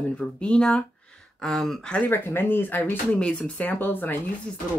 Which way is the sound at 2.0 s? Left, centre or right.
Left.